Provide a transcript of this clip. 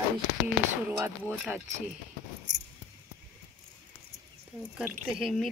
बारिश की शुरुआत बहुत अच्छी है। तो करते हैं।